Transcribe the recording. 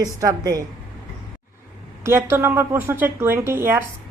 খ্রিস্টাব্দে। 73 নম্বর প্রশ্ন হচ্ছে 20 ইয়ার্স।